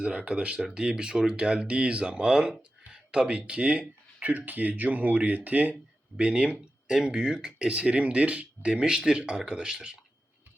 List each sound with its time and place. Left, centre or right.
0.0 s speech: right